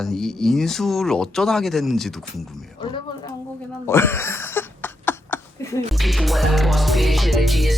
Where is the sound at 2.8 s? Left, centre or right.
Centre.